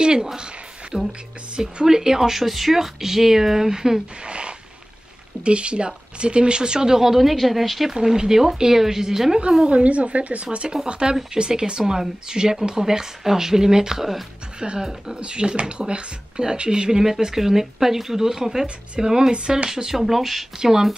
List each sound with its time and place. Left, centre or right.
0.9 s speech: centre
4.2 s speech: right
7.1 s a woman's voice: centre
7.9 s speech: centre
9.7 s speech: right; by 14.0 s centre
14.6 s speech: right; by 20.4 s centre
20.5 s speech: centre